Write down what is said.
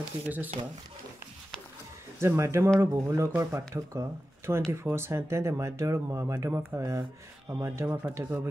কি কৈছে চোৱা যে মাধ্যম আৰু বহুলকৰ পাৰ্থক্য 24 চাইন, তেন্তে মাধ্য আৰু মাধ্যমৰ পাৰ্থক্য হ'ব।